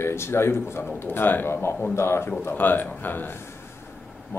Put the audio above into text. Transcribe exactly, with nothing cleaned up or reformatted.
石田ゆり子さんのお父さんが、はい、まあ、本田博太郎さん、はいはい。ま